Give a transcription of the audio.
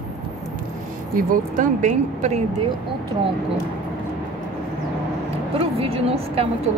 E vou também prender o tronco. Para o vídeo não ficar muito